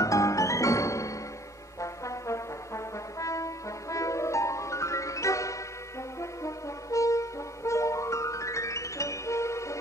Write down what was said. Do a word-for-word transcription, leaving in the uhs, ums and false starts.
(no speech)